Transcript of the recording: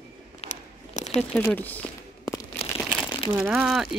Très très joli. Voilà.